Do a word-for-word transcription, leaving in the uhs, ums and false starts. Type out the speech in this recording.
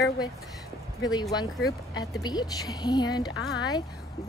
With really one group at the beach, and I